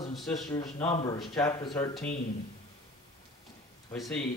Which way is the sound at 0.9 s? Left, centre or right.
Centre.